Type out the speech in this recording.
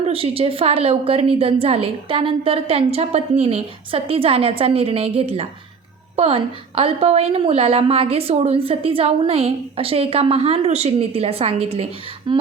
ऋषीचे फार लवकर निधन झाले. त्यानंतर त्यांच्या पत्नीने सती जाण्याचा निर्णय घेतला. पण अल्पवयीन मुलाला मागे सोडून सती जाऊ नये असे एका महान ऋषींनी तिला सांगितले.